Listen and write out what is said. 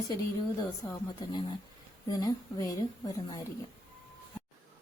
ഒരു 20 ദിവസമാകുമ്പോൾ തന്നെ ഇതിന് വേര് വരുന്നതായിരിക്കും.